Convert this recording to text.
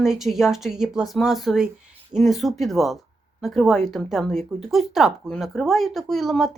Чи ящик є пластмасовий, і несу в підвал. Накриваю там темною якоюсь трапкою, накриваю такою.